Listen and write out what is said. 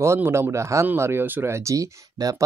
Mudah-mudahan Mario Suryo Aji dapat